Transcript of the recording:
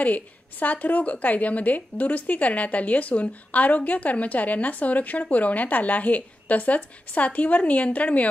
साथरोग कायद्यामध्ये दुरुस्ती करण्यात आली असून आरोग्य कर्मचाऱ्यांना संरक्षण पुरवण्यात आलं आहे. तसंच साथीवर नियंत्रण.